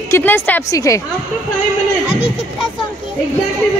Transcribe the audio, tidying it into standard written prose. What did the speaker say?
कितने स्टेप सीखे? अभी कितना सॉन्ग किया?